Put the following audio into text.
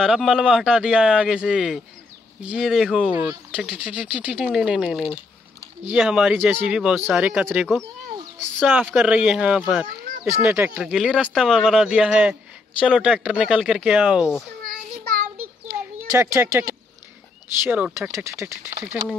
अब मलबा हटा दिया है आगे से। ये देखो, ठीक ठीक ठीक ठीक ठीक, नहीं नहीं नहीं नहीं, ये हमारी जेसीबी बहुत सारे कचरे को साफ कर रही है यहाँ पर। इसने ट्रैक्टर के लिए रास्ता बना दिया है। चलो ट्रैक्टर निकल करके आओ। ठीक ठीक ठीक, चलो ठीक ठीक ठीक ठीक ठीक ठीक।